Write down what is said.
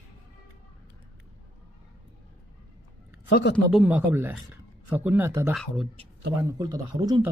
فقط نضم ما قبل الآخر، فقلنا تدحرج. طبعا نقول تدحرج.